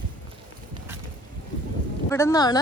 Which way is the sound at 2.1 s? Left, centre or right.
Centre.